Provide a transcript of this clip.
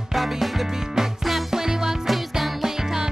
Bobby the Beatnik. Snaps when he walks, chews gum when he talks.